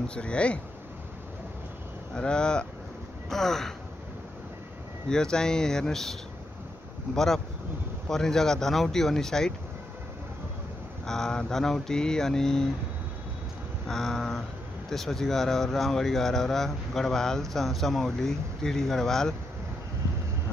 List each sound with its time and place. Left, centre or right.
0.1 s speech: centre
2.1 s speech: centre
5.1 s speech: centre
7.2 s speech: centre
11.1 s speech: centre
13.8 s speech: centre